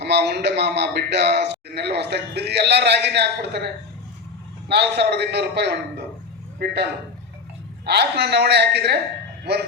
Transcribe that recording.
ಅಮ್ಮ ಉಂಡ ಮಾಮ ಬಿಡ್ಡ ಇದನ್ನೆಲ್ಲ ಹೊಸ್ದಾಗಿ ಎಲ್ಲ ರಾಗಿನೇ ಹಾಕ್ಬಿಡ್ತಾರೆ. 4200 ರೂಪಾಯಿ ಒಂದು ಕ್ವಿಂಟಲು. ಹಾಸನ ನವಣೆ ಹಾಕಿದರೆ 1.